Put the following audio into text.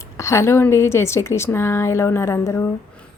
Hello అండి, జై శ్రీకృష్ణ. ఎలా ఉన్నారు అందరూ?